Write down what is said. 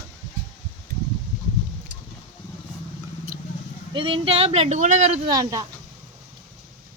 ఇది తింటే బ్లడ్ కూడా పెరుగుతుందంట.